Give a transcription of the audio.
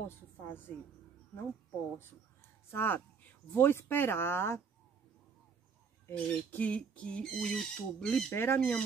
Posso fazer, não posso, sabe? Vou esperar que o YouTube libera a minha.